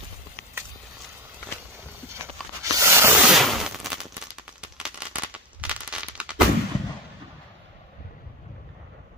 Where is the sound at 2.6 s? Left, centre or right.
Centre.